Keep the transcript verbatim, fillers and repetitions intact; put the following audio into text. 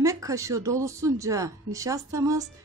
Yemek kaşığı dolusunca nişastamız.